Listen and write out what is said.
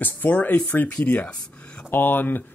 Is for a free PDF on